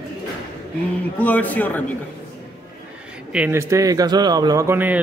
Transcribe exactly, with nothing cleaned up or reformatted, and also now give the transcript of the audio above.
Mm, pudo haber sido réplica. En este caso hablaba con el